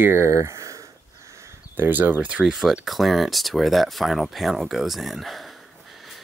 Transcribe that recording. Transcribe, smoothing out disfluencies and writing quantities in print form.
Here, there's over 3 foot clearance to where that final panel goes in.